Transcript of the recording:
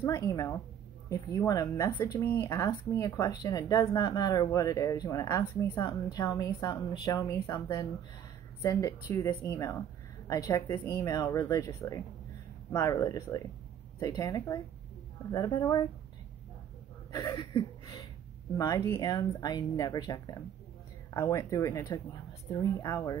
My email. If you want to message me, ask me a question, it does not matter what it is. You want to ask me something, tell me something, show me something, send it to this email. I check this email religiously. My religiously. Satanically? Is that a better word? My DMs, I never check them. I went through it and it took me almost 3 hours.